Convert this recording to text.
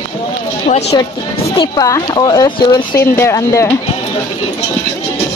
Watch your step, ah, or else you will swim there under.